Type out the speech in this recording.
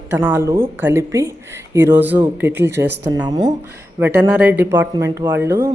విత్తనాలు కలిపి ఈరోజు కిట్లు చేస్తున్నాము. వెటర్నరీ డిపార్ట్మెంట్ వాళ్ళు.